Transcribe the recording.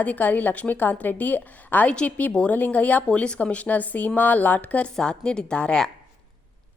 ಅಧಿಕಾರಿ Lakshmikanth Reddy, IGP Boralingaiah, police commissioner Seema Latkar ಸಾಥ್ ನೀಡಿದ್ದಾರೆ.